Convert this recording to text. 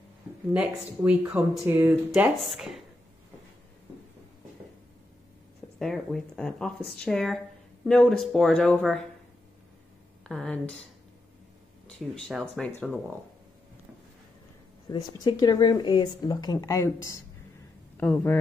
Next we come to the desk. So it's there with an office chair, notice board over, and two shelves mounted on the wall. So this particular room is looking out over